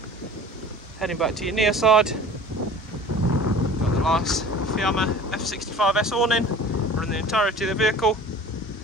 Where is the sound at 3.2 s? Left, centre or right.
Left.